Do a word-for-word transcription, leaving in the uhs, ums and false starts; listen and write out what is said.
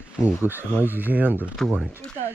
Nii, kus see maisi see on, tuleb tuua nüüd.